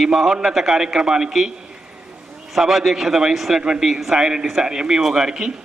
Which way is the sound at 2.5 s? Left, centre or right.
Centre.